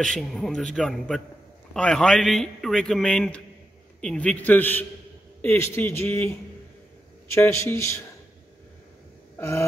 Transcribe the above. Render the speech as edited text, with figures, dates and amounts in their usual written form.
On this gun, but I highly recommend Invictus STG chassis.